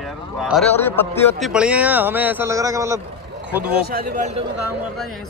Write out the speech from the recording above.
अरे और ये पत्ती वत्ती पड़ी है यहाँ, हमें ऐसा लग रहा है कि मतलब खुद वो शादी बाल्टों में काम करता है।